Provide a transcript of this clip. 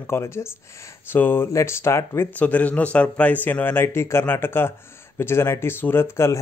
Colleges. So let's start with, so there is no surprise, NIT Karnataka, which is NIT Surathkal,